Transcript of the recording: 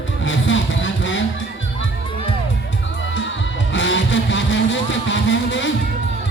ຟາກຂອງອ່າງທອງ ເຈົ້າປາທອງນີ້ ເຈົ້າປາທອງນີ້.